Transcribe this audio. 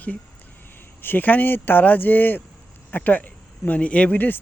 সেখানে তারা যে একটা মানে এভিডেন্স।